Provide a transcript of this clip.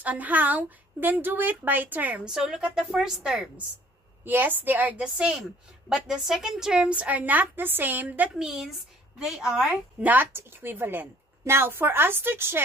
On how, then do it by term. So look at the first terms. Yes, they are the same. But the second terms are not the same. That means they are not equivalent. Now, for us to check